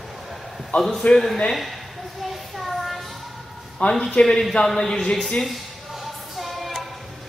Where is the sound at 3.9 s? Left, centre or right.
Centre.